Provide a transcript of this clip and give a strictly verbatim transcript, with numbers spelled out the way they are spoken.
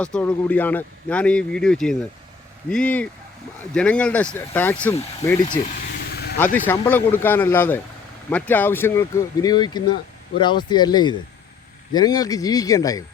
വിശ്വാസത്തോടു കൂടിയാണ് ഞാൻ ഈ വീഡിയോ ചെയ്യുന്നത്. ഈ ജനങ്ങളുടെ ടാക്സും മേടിച്ച് അത് ശമ്പളം കൊടുക്കാനല്ലാതെ മറ്റാവശ്യങ്ങൾക്ക് വിനിയോഗിക്കുന്ന ഒരവസ്ഥയല്ലേ ഇത്? ജനങ്ങൾക്ക് ജീവിക്കേണ്ടായോ?